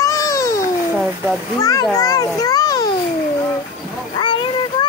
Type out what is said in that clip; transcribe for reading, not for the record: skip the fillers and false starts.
Salbabida.